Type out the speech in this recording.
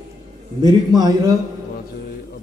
मिरिकमा आएर।